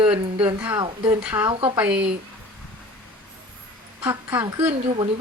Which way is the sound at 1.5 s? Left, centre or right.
Centre.